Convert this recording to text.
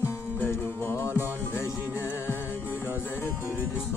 Bejn û balan vejîne gula zer Kurdistan.